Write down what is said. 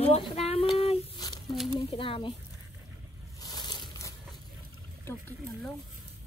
មកក្តាមហើយ មានក្តាមឯង ចុះតិចមកលង។